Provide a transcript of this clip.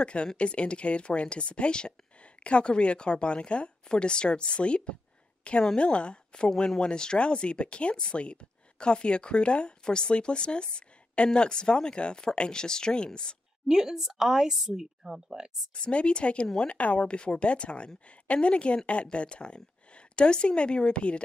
Is indicated for anticipation, Calcarea carbonica for disturbed sleep, Chamomilla for when one is drowsy but can't sleep, Coffea cruda for sleeplessness, and Nux vomica for anxious dreams. Newton's Eye Sleep Complex may be taken 1 hour before bedtime and then again at bedtime. Dosing may be repeated.